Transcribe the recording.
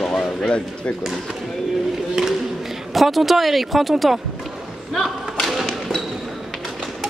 Genre, voilà, vite fait quoi. Prends ton temps, Eric, prends ton temps. Non.